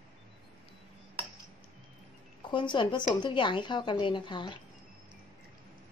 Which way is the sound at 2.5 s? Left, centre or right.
Centre.